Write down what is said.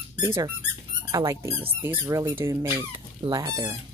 These are, I like these. These really do make lather.